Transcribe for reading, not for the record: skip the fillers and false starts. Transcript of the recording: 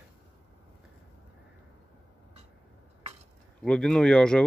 Глубину я уже